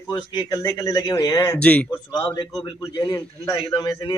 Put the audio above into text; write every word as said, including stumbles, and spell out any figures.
देखो इसके कल्ले कल्ले लगे हुए हैं जी। और स्वभाव देखो बिल्कुल जेन्युइन ठंडा एकदम, ऐसे नहीं।